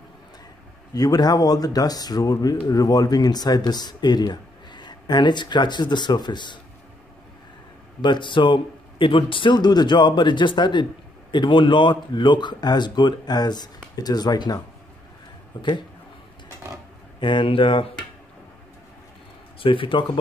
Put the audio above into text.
You would have all the dust revolving inside this area, and it scratches the surface. But so it would still do the job, but it's just that it will not look as good as it is right now. Okay, and so if you talk about